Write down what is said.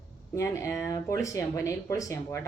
ഞാൻ പോളിഷ് ചെയ്യാൻ പോവാം, നെയിൽ പോളിഷ് ചെയ്യാൻ പോവാം.